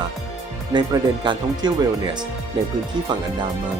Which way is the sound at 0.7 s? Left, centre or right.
Centre.